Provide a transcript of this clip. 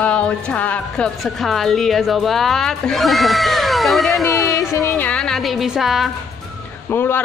Wow, cakep sekali ya sobat. Kemudian di sininya nanti bisa mengeluarkan.